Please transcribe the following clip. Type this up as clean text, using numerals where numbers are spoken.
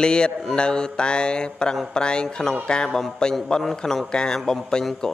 លៀតនៅតែប្រឹងប្រែងក្នុងការបំពេញបុណ្យក្នុងការបំពេញកុ